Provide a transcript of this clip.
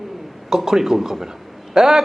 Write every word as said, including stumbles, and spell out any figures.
কখনোই কবুল করবে না। এক।